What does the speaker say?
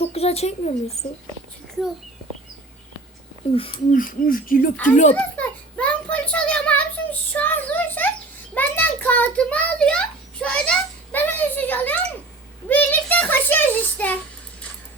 Çok güzel çekmiyor muyuz? Çekiyor. Üf üf üf, cillop cillop. Arkadaşlar, ben polis alıyorum abim şu an hırsız benden kartımı alıyor. Şöyle ben hırsız alıyorum. Birlikte kaçıyoruz işte.